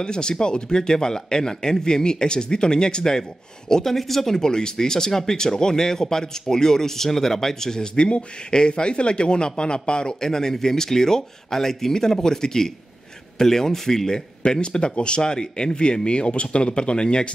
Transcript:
Σας είπα ότι πήγα και έβαλα έναν NVMe SSD τον 960 Evo. Όταν έχτιζα τον υπολογιστή, σας είχα πει, ξέρω εγώ, ναι, έχω πάρει τους πολύ ωραίους τους 1 TB τους SSD μου, θα ήθελα κι εγώ να πάω να πάρω έναν NVMe σκληρό, αλλά η τιμή ήταν απαγορευτική. Πλέον, φίλε, παίρνεις 500 NVMe, όπως αυτόν εδώ πέρα τον 960.